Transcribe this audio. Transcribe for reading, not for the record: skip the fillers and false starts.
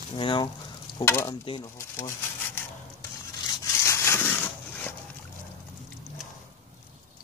Right now, for what I'm digging the hole for.